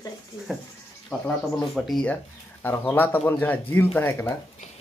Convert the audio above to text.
ᱯᱟᱛᱲᱟ ᱛᱟᱵᱚᱱ ᱯᱟᱹᱴᱤᱭᱮᱜᱼᱟ᱾ ᱟᱨ ᱦᱚᱞᱟ ᱛᱟᱵᱚᱱ ᱡᱟᱦᱟᱸ ᱡᱤᱞ ᱛᱟᱦᱮᱸ ᱠᱟᱱᱟ,